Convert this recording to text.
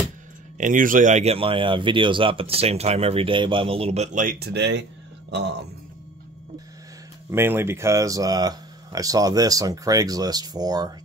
And usually I get my videos up at the same time every day, but I'm a little bit late today. Mainly because I saw this on Craigslist for